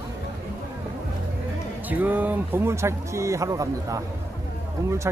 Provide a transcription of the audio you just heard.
지금 보물찾기 하러 갑니다. 보물찾기.